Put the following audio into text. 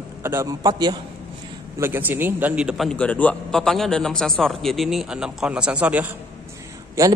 Ada 4 ya di bagian sini, dan di depan juga ada 2. Totalnya ada 6 sensor. Jadi ini 6 corner sensor ya. Yang di